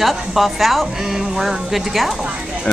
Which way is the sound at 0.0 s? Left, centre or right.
Centre.